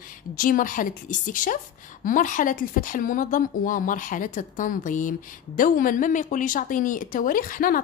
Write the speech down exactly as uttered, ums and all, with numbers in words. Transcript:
تجي مرحلة الاستكشاف، مرحلة الفتح المنظم، ومرحلة التنظيم. دوما ما ما يقوليش اعطيني التواريخ، حنا.